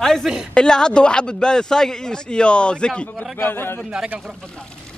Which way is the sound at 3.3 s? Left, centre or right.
Left.